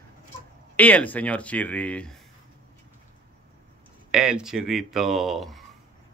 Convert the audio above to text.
Y el señor Chirri. El chirrito.